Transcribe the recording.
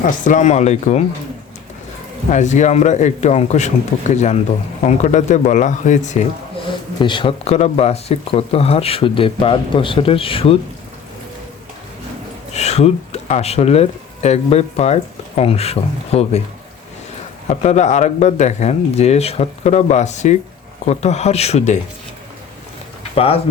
আসসালামু আলাইকুম। আজকে আমরা একটি অঙ্ক সম্পর্কে জানব। অঙ্কটাতে বলা হয়েছে যে শতকরা বার্ষিক কত হার সুদে 5 বছরের সুদ আসলের 1/5 অংশ হবে। আপনারা আরেকবার দেখেন যে শতকরা বার্ষিক কত হার সুদে 5